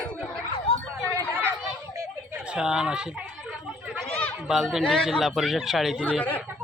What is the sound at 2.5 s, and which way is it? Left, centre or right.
Speech, centre.